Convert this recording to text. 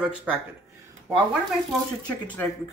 Expected. Well, I want to make roasted chicken today.